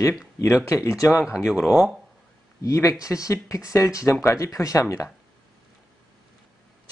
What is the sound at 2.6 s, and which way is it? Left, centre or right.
Speech, left.